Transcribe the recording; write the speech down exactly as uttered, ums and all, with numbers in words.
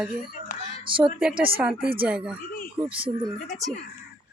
লাগে সত্যি, একটা শান্তির জায়গা, খুব সুন্দর লাগছে।